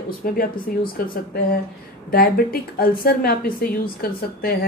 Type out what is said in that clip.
उसमें भी आप इसे यूज़ कर सकते हैं। डायबिटिक अल्सर में आप इसे यूज़ कर सकते हैं।